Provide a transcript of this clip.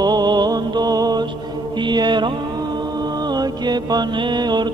Όντως ιερά και πανέορτο.